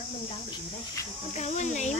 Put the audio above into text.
Mình đang đứng ở đây. Cảm ơn này.